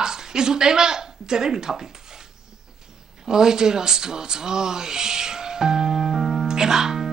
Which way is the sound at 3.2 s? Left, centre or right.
Centre.